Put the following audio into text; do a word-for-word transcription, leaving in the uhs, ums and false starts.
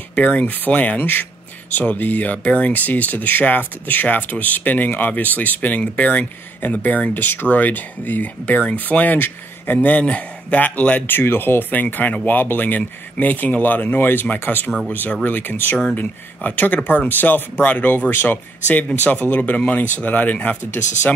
Bearing flange. So the uh, bearing seized to the shaft. The shaft was spinning, obviously spinning the bearing, and the bearing destroyed the bearing flange. And then that led to the whole thing kind of wobbling and making a lot of noise. My customer was uh, really concerned and uh, took it apart himself, brought it over, so saved himself a little bit of money so that I didn't have to disassemble.